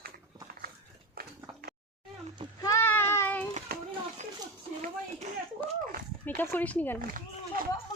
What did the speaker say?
High, makeup করিসনি কেন?